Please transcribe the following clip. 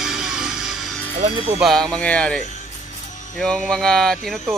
Alam niyo po ba ang mangyayari? Yung mga tinutulo.